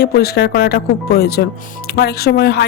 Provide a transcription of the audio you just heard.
পরিষ্কার করাটা খুব প্রয়োজন। অনেক সময় হয়।